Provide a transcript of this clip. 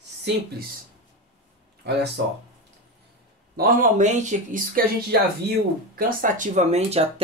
Simples. Olha só. Normalmente, isso que a gente já viu cansativamente até.